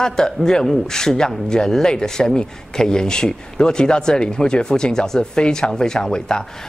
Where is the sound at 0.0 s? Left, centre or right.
Centre.